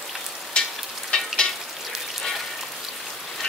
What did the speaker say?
(no speech)